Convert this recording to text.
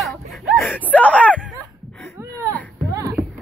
Silver!